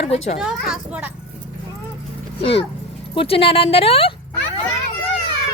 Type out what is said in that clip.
కూర్చో. కూర్చున్నారు అందరూ?